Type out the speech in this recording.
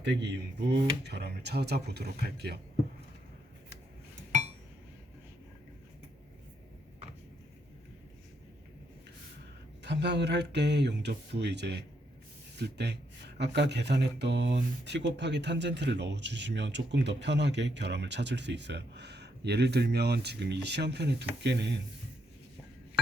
막대기 이음부 결함을 찾아보도록 할게요. 탐상을 할 때 용접부 이제 했을 때 아까 계산했던 T 곱하기 탄젠트를 넣어주시면 조금 더 편하게 결함을 찾을 수 있어요. 예를 들면 지금 이 시험편의 두께는